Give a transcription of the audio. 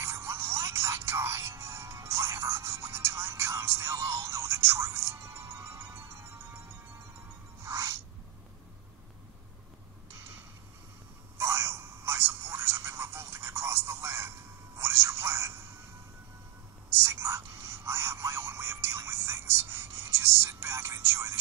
Everyone liked that guy. Whatever. When the time comes, they'll all know the truth. Vile, my supporters have been revolting across the land. What is your plan? Sigma, I have my own way of dealing with things. You just sit back and enjoy the